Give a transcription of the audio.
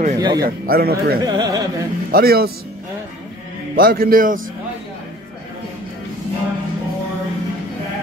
Yeah, okay. I don't know Korean. Adios. Bye, con Dios.